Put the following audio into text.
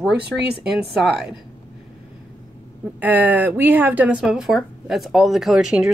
Groceries inside. We have done this one before. That's all the color changers.